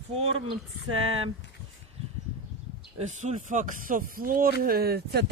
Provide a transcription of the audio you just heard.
Форм, це сульфоксофлор, це.